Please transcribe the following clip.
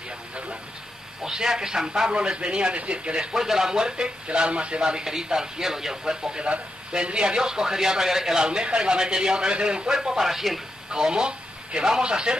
O sea que San Pablo les venía a decir que después de la muerte, que el alma se va ligerita al cielo y el cuerpo quedaba. Vendría Dios, cogería otra vez el almeja y la metería otra vez en el cuerpo para siempre. ¿Cómo? Que vamos a ser